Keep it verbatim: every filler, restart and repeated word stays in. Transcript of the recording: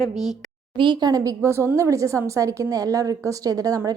Week വീക്കാണ് big boss ഒന്ന് വിളിച്ച് സംസാരിക്കുന്ന എല്ലാം റിക്വസ്റ്റ് ചെയ്തിട്ട് നമ്മുടെ.